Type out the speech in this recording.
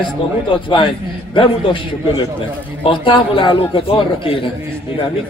Ezt a mutatványt bemutassuk önöknek. A távolállókat arra kérem, mivel mi